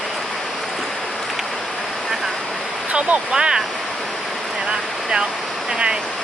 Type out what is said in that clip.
นะคะเขาบอกว่า ไหนล่ะ เดี๋ยว ยังไง